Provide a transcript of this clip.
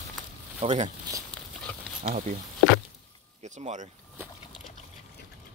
Over here. I'll help you. Get some water.